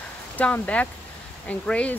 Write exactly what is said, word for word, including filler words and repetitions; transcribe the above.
John Beck and Gray.